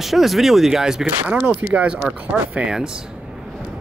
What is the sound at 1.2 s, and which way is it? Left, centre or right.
Speech, right.